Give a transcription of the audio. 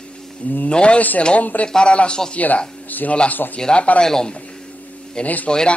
No es el hombre para la sociedad, sino la sociedad para el hombre. En esto era